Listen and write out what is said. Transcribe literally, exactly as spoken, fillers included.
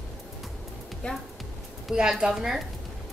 Yeah. We got Governor.